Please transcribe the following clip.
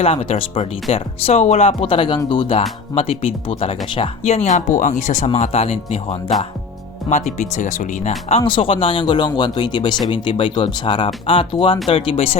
Kilometers per liter. So wala po talagang duda, matipid po talaga siya. Yan nga po ang isa sa mga talent ni Honda, matipid sa gasolina. Ang sukat na kanyang gulong, 120 by 70 by 12 sa harap at 130 by